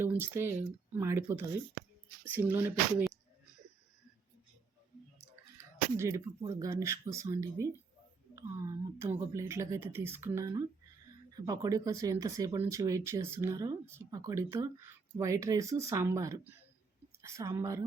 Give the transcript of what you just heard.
ఉంచితే మాడిపోతుంది. సిమ్లోనే పెట్టి జీడిపప్పు కూడా గార్నిష్ కోసం అండి ఇవి. మొత్తం ఒక ప్లేట్లోకి అయితే తీసుకున్నాను. పకోడీ కోసం ఎంతసేపటి నుంచి వెయిట్ చేస్తున్నారో. So పకోడీతో white rice, sambar.